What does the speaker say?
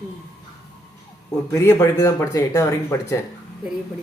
ஒரு பெரிய படிப்பு தான் படித்தேன், 8வது வரைக்கும் படித்தேன். பெரிய படிப்பு.